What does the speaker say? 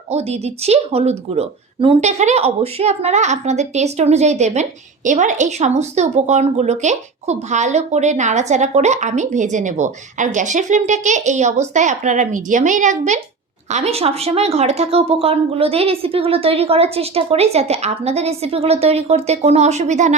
ও দিয়ে দিচ্ছি হলুদ গুঁড়ো। নুনটা এখানে অবশ্যই আপনারা আপনাদের টেস্ট অনুযায়ী দেবেন। এবার এই সমস্ত উপকরণগুলোকে খুব ভালো করে নাড়াচাড়া করে আমি ভেজে নেব। আর গ্যাসের ফ্লেমটাকে এই অবস্থায় আপনারা মিডিয়ামেই রাখবেন। আমি সবসময় ঘরে থাকা উপকরণগুলো দিয়ে রেসিপিগুলো তৈরি করার চেষ্টা করি, যাতে আপনাদের রেসিপিগুলো তৈরি করতে কোনো অসুবিধা না।